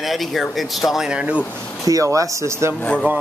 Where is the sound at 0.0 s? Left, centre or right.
Centre.